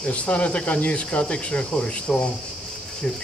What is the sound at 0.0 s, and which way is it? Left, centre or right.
Speech, left.